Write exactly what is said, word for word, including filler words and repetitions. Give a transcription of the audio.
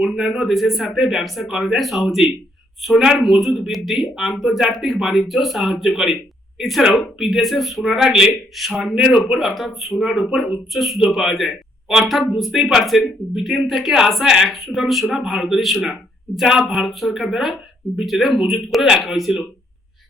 অন্যান্য দেশের সাথে ব্যবসা করা যায় সহজেই। সোনার মজুদ বৃদ্ধি আন্তর্জাতিক বাণিজ্য সাহায্য করে। এছাড়াও বিদেশে সোনা রাখলে স্বর্ণের ওপর অর্থাৎ সোনার ওপর উচ্চ সুদ পাওয়া যায়। অর্থাৎ বুঝতেই পারছেন, ব্রিটেন থেকে আসা একশো টন সোনা ভারতেরই সোনা, যা ভারত সরকার দ্বারা ব্রিটেনে মজুত করে রাখা হয়েছিল।